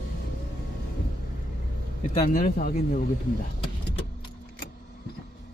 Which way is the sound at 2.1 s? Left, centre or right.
Left.